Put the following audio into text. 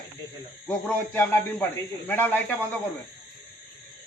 গোখরো হচ্ছে আপনার ডিম পাড়ে। ম্যাডাম, লাইটটা বন্ধ করবেন।